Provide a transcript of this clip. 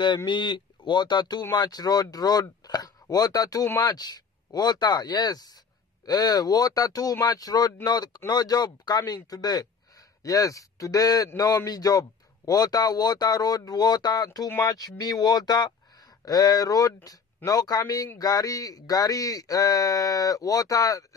Me water too much, road, road, water too much, water, yes. Water too much, road, no job coming today. Yes, today no me job. Water, water, road, water, too much, me water, road, no coming, gari, gari, water.